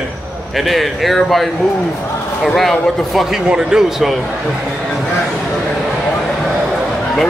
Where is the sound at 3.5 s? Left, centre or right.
Centre.